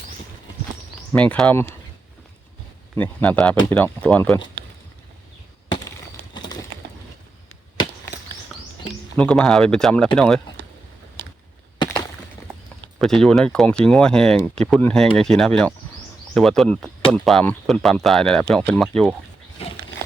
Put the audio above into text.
แมงคำ นี่หน้าตาเพิ่นพี่น้อง ตัวอ่อนเพิ่น ลุงก็มาหาเป็นประจำแล้วพี่น้องเอ้ย เพิ่นสิอยู่ในกองขี้งัวแห้ง ขี้ฝุ่นแห้งจังซี่นะพี่น้อง หรือว่าต้นปาล์ม ต้นปาล์มตายนั่นแหละพี่น้อง เพิ่นมักอยู่